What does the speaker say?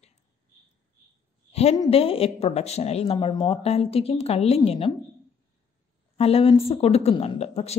Hen day egg പ്രൊഡക്ഷനിൽ നമ്മൾ മോർട്ടാലിറ്റിക്കും കള്ളിങ്ങിനും allowance കൊടുക്കുന്നുണ്ട്. പക്ഷേ